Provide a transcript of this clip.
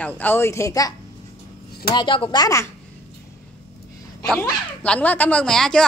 Trời ơi thiệt á. Mẹ cho cục đá nè. Lạnh quá, cảm ơn mẹ chưa?